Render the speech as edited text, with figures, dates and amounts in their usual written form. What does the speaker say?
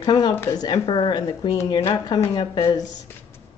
Coming up as Emperor and the Queen. You're not coming up as